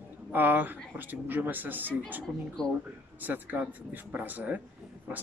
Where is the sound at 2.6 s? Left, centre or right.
Centre.